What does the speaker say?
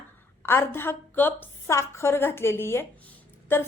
अर्धा कप साखर घातलेली आहे. तर